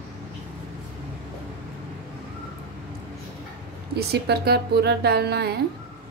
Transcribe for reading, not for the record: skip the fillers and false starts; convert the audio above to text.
इसी प्रकार पूरा डालना है।